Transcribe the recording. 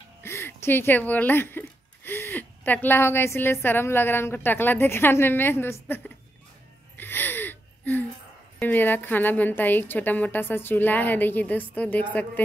ठीक है बोला, टकला होगा इसलिए शर्म लग रहा है उनको टकला दिखाने में। दोस्तों मेरा खाना बनता है, एक छोटा मोटा सा चूल्हा है, देखिए दोस्तों देख सकते।